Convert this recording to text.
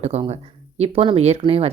போட்டுக்கோங்க. இப்போது நம்ம ஏற்கனவே